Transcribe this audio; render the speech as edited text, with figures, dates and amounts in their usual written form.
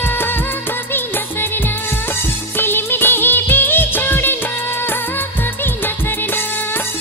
कभी न करना, दिल मेरे बिछोड़ना कभी न करना।